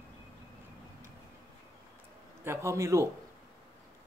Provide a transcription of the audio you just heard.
แต่พอมีลูก